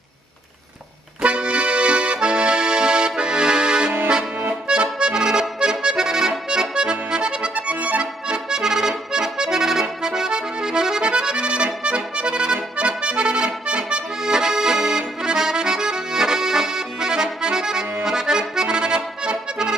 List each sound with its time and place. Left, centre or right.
1.2 s accordion: right
7.5 s music: right
8.3 s accordion: centre